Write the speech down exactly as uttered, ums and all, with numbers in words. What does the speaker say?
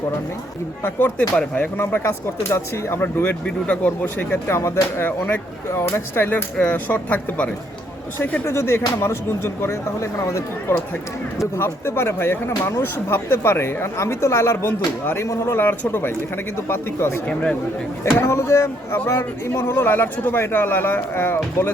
করার নেই। তা করতে পারে ভাই। এখন আমরা কাজ করতে যাচ্ছি, আমরা ডুয়েট ভিডিওটা করবো, সেই ক্ষেত্রে আমাদের আহ, অনেক অনেক স্টাইলের শর্ট থাকতে পারে। তো সেই ক্ষেত্রে যদি এখানে মানুষ গুঞ্জন করে, তাহলে এখানে আমাদের কি করার থাকে? ভাবতে পারে ভাই, এখানে মানুষ ভাবতে পারে। আর আমি তো লায়লার বন্ধু, আর ইমন হলো লায়লার ছোট ভাই, এখানে কিন্তু পার্থক্য আছে। এখানে হলো যে আপনার ইমন হলো লায়লার ছোট ভাই, এটা লায়লা আহ, বলে।